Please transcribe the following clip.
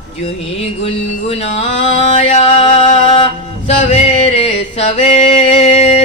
यूं ही गुनगुनाया सवेरे सवेरे।